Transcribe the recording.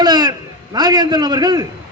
நாகேந்திரன் அவர்கள்.